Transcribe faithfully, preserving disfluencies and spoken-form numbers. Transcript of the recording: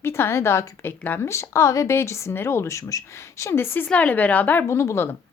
Bir tane daha küp eklenmiş. A ve B cisimleri oluşmuş. Şimdi sizlerle beraber bunu bulalım.